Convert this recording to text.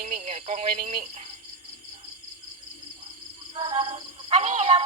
นิ่งๆกล้องไว้นิ่งๆ อันนี้เรา